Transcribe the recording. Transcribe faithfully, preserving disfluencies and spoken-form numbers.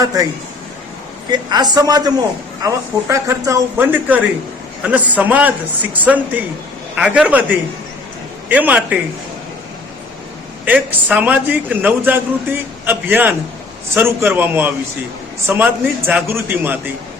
થઈ કે આ સમાજમાં આવા ખોટા ખર્ચાઓ બંધ કરી અને સમાજ શિક્ષણથી આગળ વધે એ માટે એક સામાજિક નવજાગૃતિ અભિયાન શરૂ કરવામાં આવ્યું છે સમાજની જાગૃતિ માટે.